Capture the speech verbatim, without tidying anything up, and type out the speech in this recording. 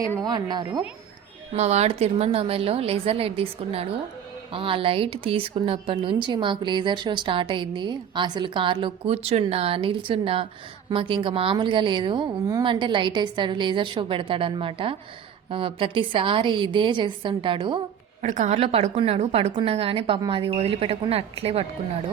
ఏమో అన్నారు. మా వాడు తిరుమన్నామలో లేజర్ లైట్ తీసుకున్నాడు. ఆ లైట్ తీసుకున్నప్పటి నుంచి మాకు laser show start అయింది. అసలు కారులో కూర్చున్నా నిల్చున్నా మాకు ఇంకా మామూలుగా లేదు. ఉమ్ అంటే లైట్ వేస్తాడు, లేజర్ షో పెడతాడు అనమాట. ప్రతిసారి ఇదే చేస్తుంటాడు. వాడు కారులో పడుకున్నాడు. పడుకున్నా కానీ పాపం అది వదిలిపెట్టకుండా అట్లే పట్టుకున్నాడు.